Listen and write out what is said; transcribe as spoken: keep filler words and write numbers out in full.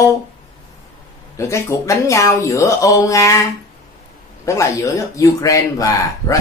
Rồi cái cuộc đánh nhau giữa Ô Nga, tức là giữa Ukraine và Russia.